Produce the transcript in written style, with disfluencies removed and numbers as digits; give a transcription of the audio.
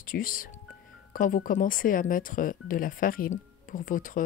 Astuce, quand vous commencez à mettre de la farine pour votre